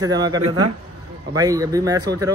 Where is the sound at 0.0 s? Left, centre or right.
Centre.